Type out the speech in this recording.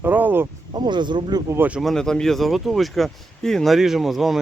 Рало, а може, зроблю, побачу. У мене там є заготовочка, і наріжемо з вами.